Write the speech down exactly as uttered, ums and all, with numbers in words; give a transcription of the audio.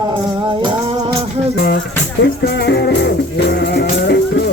Ya.